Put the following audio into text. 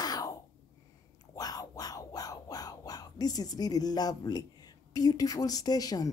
Wow, wow, wow, wow, wow, wow. This is really lovely. Beautiful station.